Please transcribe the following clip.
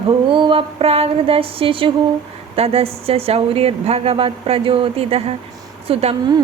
ബഭൂവ പ്രാകൃതശിശുഃ. തതശ്ച ശൗരിർഭഗവത് പ്രചോദിതഃ സുതം.